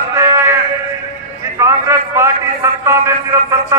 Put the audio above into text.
हैं कि कांग्रेस पार्टी सत्ता में सिर्फ सत्ता।